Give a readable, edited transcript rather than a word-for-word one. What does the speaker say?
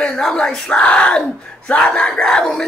And I'm like, slide, slide, I grab him.